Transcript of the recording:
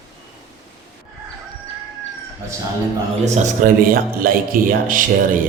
അപ്പോൾ channel കാണുമെങ്കിൽ subscribe ചെയ്യുക, like ചെയ്യുക, ഷെയർ ചെയ്യുക.